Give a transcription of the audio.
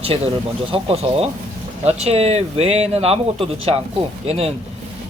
야채들을 먼저 섞어서 야채 외에는 아무것도 넣지 않고 얘는.